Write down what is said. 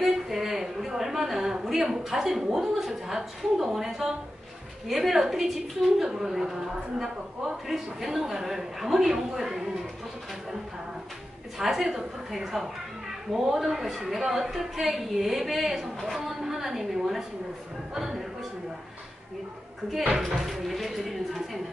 때 우리가 얼마나 우리가 가진 모든 것을 다 총동원해서 예배를 어떻게 집중적으로 내가 응답받고 드릴 수 있겠는가를 아무리 연구해도 이건 부족하지 않다. 자세도부터 해서 모든 것이 내가 어떻게 이 예배에서 모든 하나님의 원하신 것을 얻어낼 것인가. 그게 우리가 예배 드리는 자세인.